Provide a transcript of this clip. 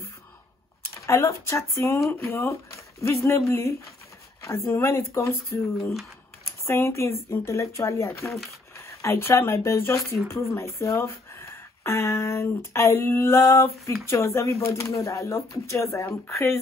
I love chatting, you know, reasonably. As in, when it comes to saying things intellectually, I think I try my best just to improve myself. And I love pictures. Everybody know that I love pictures. I am crazy.